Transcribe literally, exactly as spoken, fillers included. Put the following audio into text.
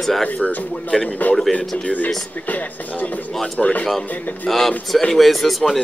Zach for getting me motivated to do these. Um, lots more to come. Um, so anyways, this one is.